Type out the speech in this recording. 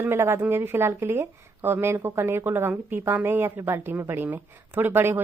में लगा दूंगी अभी फिलहाल के लिए। और मैं इनको कनेर को लगाऊंगी पीपा में या फिर बाल्टी में, बड़ी में, थोड़े बड़े हो।